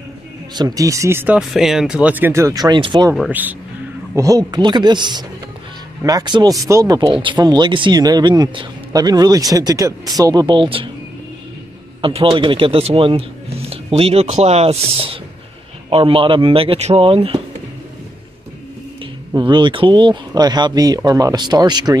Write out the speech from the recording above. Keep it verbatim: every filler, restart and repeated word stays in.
Some D C stuff, and let's get into the Transformers. Whoa, look at this! Maximal Silverbolt from Legacy Unite. I've been, I've been really excited to get Silverbolt. I'm probably gonna get this one. Leader Class Armada Megatron. Really cool. I have the Armada Starscream.